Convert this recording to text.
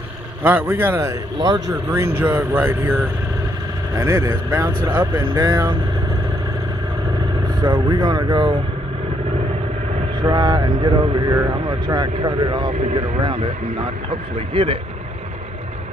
All right, we got a larger green jug right here, and it is bouncing up and down. So we're gonna go try and get over here. I'm gonna try and cut it off and get around it and not hopefully hit it.